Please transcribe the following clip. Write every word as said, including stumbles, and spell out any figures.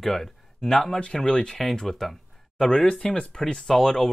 Good. Not much can really change with them. The Raiders team is pretty solid overall.